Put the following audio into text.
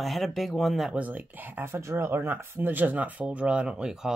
I had a big one that was like half a drill, or not, just not full drill. I don't know what you call